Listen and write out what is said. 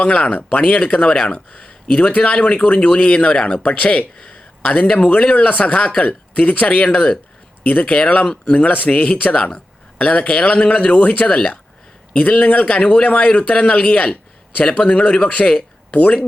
ങ്ങളാണ്, പണിയെടുക്കുന്നവരാണ്, 24 മണിക്കൂറും ജോലി ചെയ്യുന്നവരാണ്. പക്ഷേ അതിന്റെ മുകളിലുള്ള സഖാക്കൾ തിരിച്ചറിയേണ്ടത് ഇത് കേരളം നിങ്ങളെ സ്നേഹിച്ചതാണ്, അല്ലാതെ കേരളം നിങ്ങളെ ദ്രോഹിച്ചതല്ല. ഇതിൽ നിങ്ങൾക്ക് അനുകൂലമായൊരു ഉത്തരം നൽകിയാൽ ചിലപ്പോൾ നിങ്ങൾ ഒരുപക്ഷെ പോളിറ്റ്